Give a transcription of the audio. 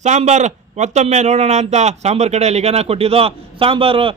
ಸಾಂಬಾರ್ ಮತ್ತೊಮ್ಮೆ ನೋಡೋಣ ಅಂತ ಸಾಂಬಾರ್ ಕಡೆ ಲಿಗನ ಕೊಟ್ಟಿದ್ದು. ಸಾಂಬಾರು.